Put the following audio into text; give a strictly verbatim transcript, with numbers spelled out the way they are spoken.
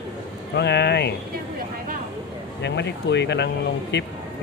ว่าไง ยังไม่ได้คุยกำลังลงคลิป